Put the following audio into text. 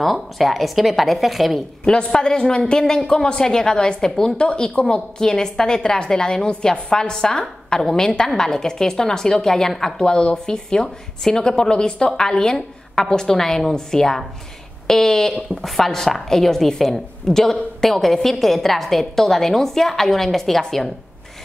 O sea, es que me parece heavy. Los padres no entienden cómo se ha llegado a este punto y cómo quien está detrás de la denuncia falsa argumentan, vale, que es que esto no ha sido que hayan actuado de oficio, sino que por lo visto alguien ha puesto una denuncia falsa, ellos dicen. Yo tengo que decir que detrás de toda denuncia hay una investigación.